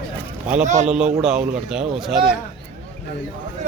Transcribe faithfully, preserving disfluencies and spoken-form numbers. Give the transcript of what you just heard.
పాల పాలలో కూడా ఆవులు కడతాయా ఒకసారి?